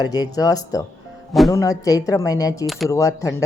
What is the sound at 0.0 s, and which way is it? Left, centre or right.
Speech, centre.